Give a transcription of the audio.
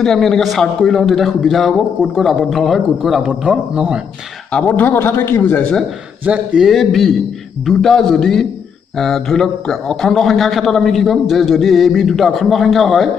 যদি আমি এনেকৈ চাৰ্ট কৰি লওঁ, তেতিয়া সুবিধা হ'ব, ক'ত ক'ত আবদ্ধ হয়, ক'ত ক'ত আবদ্ধ নহয়। আবদ্ধ কথাটোৱে কি বুজাইছে যে এ বি দুটা যদি ধৰি লওক অখণ্ড সংখ্যাৰ ক্ষেত্ৰত আমি কি ক'ম যে যদি এ বি দুটা অখণ্ড সংখ্যা হয়।